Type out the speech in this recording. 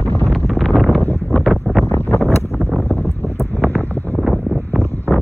(no speech)